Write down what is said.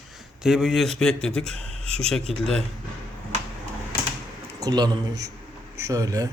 Teybi USB ekledik. Şu şekilde kullanımı şöyle.